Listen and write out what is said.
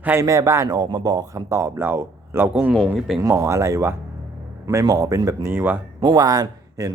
ให้แม่บ้านออกมาบอกคำตอบเรา เราก็งงนี่เป็นหมออะไรวะ ไม่หมอเป็นแบบนี้วะ เมื่อวานเห็น